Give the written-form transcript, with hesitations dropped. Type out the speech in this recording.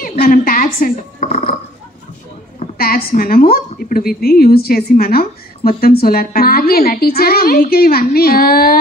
మనం ట్యాప్స్ అంటాం. ట్యాప్స్ మనము ఇప్పుడు వీటిని యూజ్ చేసి మనం మొత్తం సోలార్ ప్యానెల్. మాకేనా టీచర్? మీకే ఇవన్నీ.